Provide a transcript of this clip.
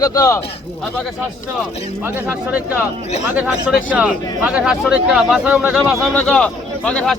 কত? আর বাগে 700, বাগে 700 টাকা, বাগে 700 টাকা, বাগে 700 টাকা। মাসাম লাগা, মাসাম লাগা, বাগে।